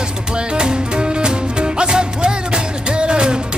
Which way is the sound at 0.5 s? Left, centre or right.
Right.